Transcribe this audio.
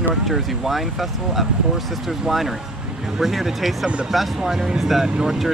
North Jersey Wine Festival at Four Sisters Winery. We're here to taste some of the best wineries that North Jersey